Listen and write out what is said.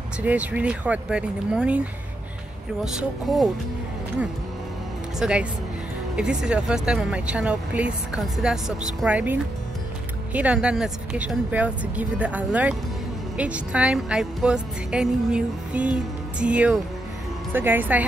Today is really hot, but in the morning it was so cold. So guys, if this is your first time on my channel, please consider subscribing. Hit on that notification bell to give you the alert each time I post any new video. So guys, I